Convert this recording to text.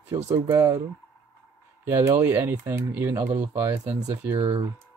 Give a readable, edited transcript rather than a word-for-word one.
Feel so bad. Yeah, they'll eat anything, even other Leviathans, if you're